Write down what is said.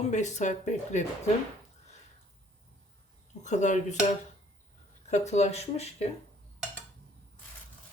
15 saat beklettim. O kadar güzel katılaşmış ki.